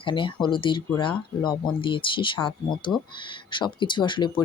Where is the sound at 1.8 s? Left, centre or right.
Centre.